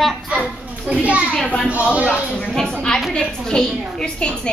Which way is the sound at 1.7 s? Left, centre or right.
Right.